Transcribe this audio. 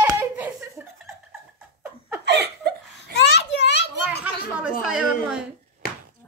Wallahi xarash baa la isaayaa.